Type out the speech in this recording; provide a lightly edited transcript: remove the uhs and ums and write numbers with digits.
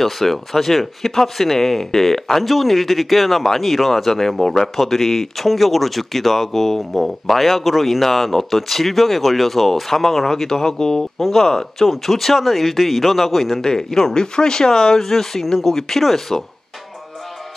였어요. 사실 힙합 scene에 안 좋은 일들이 꽤나 많이 일어나잖아요. 뭐 래퍼들이 총격으로 죽기도 하고, 뭐 마약으로 인한 어떤 질병에 걸려서 사망을 하기도 하고, 뭔가 좀 좋지 않은 일들이 일어나고 있는데 이런 refresh 해줄 수 있는 곡이 필요했어.